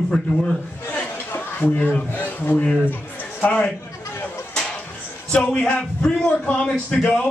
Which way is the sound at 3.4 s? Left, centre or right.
Centre.